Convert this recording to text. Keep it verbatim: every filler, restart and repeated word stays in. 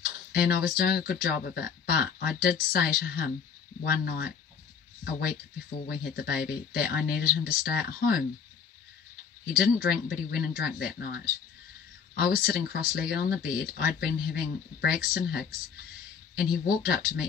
And I was doing a good job of it, but I did say to him one night, a week before we had the baby, that I needed him to stay at home. He didn't drink, but he went and drank that night. I was sitting cross-legged on the bed. I'd been having Braxton Hicks, and he walked up to me.